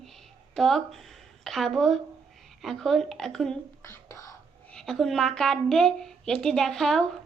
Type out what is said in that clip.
টক খাবো। এখন এখন এখন মা কাটবে, কেটে দেখাও।